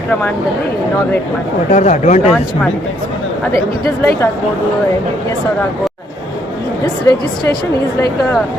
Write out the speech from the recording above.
ಪ್ರಮಾಣದಲ್ಲಿ ಇನಾಗ್ರೇಟ್ ಮಾಡಿ What are the advantages? Launch ಮಾಡಿದೆ. ಅದೇ, it is like ಆಗ್ಬೋದು, MBBS ಅವ್ರು ಆಗ್ಬೋದು. This registration is like.